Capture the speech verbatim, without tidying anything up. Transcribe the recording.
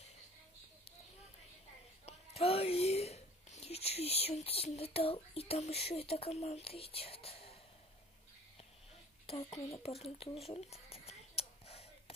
Ай, ничего себе он сильно дал. И там еще эта команда идет. Так, мой напарник должен.